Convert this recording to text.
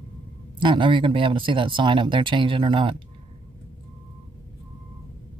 I don't know if you're going to be able to see that sign up there changing or not.